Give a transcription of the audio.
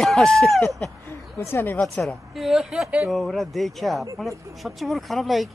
আসে, বুঝছেন এই বাচ্চারা। তো ওরা দেখা মানে সবচেয়ে বড় খারাপ লাগে।